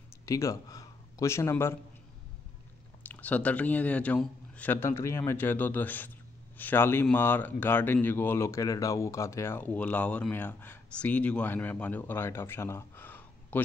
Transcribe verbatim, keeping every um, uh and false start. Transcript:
ٺيڪ آهي. Question number ستٽيهه تي اچون. ستٽيهه ۾ چئي ٿو ته شاليمار گارڊن جيڪو لوڪيٽيڊ آهي اهو ڪٿي آهي؟ اهو لاهور ۾ آهي. سي جيڪو آهي هن ۾ پنهنجو رائيٽ آپشن آهي.